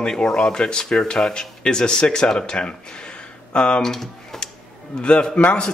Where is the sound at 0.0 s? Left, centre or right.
Centre.